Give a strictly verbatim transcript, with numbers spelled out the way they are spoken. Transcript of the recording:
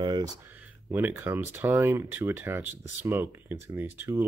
When it comes time to attach the smoke, you can see these two little